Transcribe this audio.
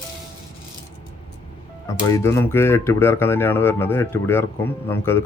അപ്പോൾ ഇത് നമുക്ക് 8 പിടി ഇറക്കാൻ തന്നെയാണ് വരുന്നത്. 8 പിടി ഇറക്കും നമുക്കത്.